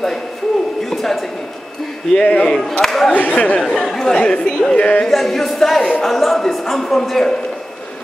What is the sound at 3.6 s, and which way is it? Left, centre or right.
Speech, centre.